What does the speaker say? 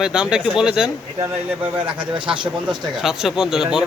ভাই দামটা একটু বলে দেন। এটা নিলে ভাই রাখা যাবে 750 টাকা। 750। বড়।